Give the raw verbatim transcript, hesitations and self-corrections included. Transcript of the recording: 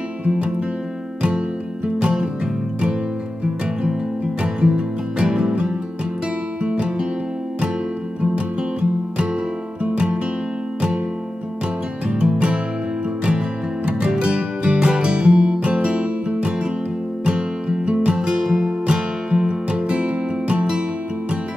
(no speech)